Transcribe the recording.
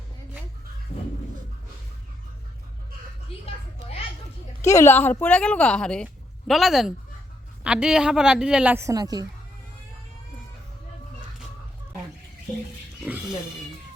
কি হলো? আহার পড়ে গেল গা। আহারে ডলা দেন, আড্ডি হাবার আড্ডিরে লাগছে নাকি?